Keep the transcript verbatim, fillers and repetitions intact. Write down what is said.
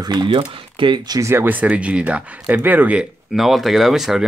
Figlio, che ci sia questa rigidità. È vero che una volta che l'avevo messa la prima